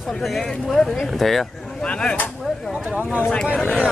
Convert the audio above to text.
Thế à?